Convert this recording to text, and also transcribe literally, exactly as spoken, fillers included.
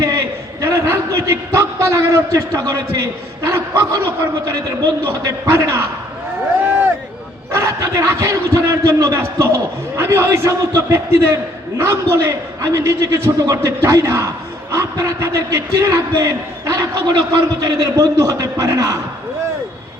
যারা রাজনৈতিক তকমা লাগানোর চেষ্টা করেছে, তারা কখনো কর্মচারীদের বন্ধু হতে পারে না। তারা তাদের আখের গুছানোর জন্য ব্যস্ত। আমি ওই সমস্ত ব্যক্তিদের নাম বলে আমি নিজেকে ছোট করতে চাই না। আপনারা তাদেরকে চিনে রাখবেন, তারা কখনো কর্মচারীদের বন্ধু হতে পারে না।